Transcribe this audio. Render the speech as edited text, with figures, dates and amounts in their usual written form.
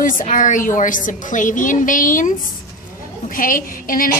Those are your subclavian veins, okay? And then